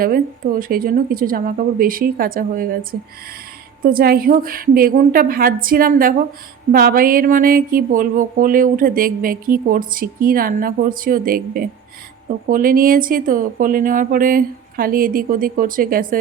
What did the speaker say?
যাবে, তো সেই জন্য কিছু জামা কাপড় বেশিই কাচা হয়ে গেছে। তো যাই হোক, বেগুনটা ভাজছিলাম, দেখো বাবাইয়ের মানে কি বলবো, কোলে উঠে দেখবে কি করছি, কি রান্না করছি ও দেখবে। তো কোলে নিয়েছি, তো কোলে নেওয়ার পরে খালি এদিক ওদিক করছে, গ্যাসে।